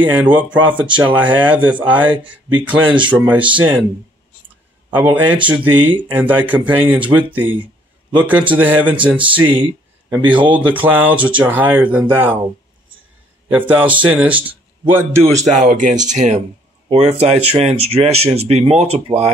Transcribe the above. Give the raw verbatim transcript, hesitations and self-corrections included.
And what profit shall I have if I be cleansed from my sin? I will answer thee, and thy companions with thee. Look unto the heavens and see, and behold the clouds which are higher than thou. If thou sinnest, what doest thou against him? Or if thy transgressions be multiplied,